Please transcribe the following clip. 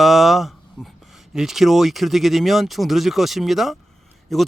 1km, 2km 되게 되면 축 늘어질 것입니다. 이것.